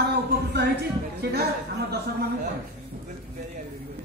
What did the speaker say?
ଉପକୃତ ହେଇଛି, ସେଇଟା ଆମ ଦର୍ଶକମାନଙ୍କୁ କହିବେ।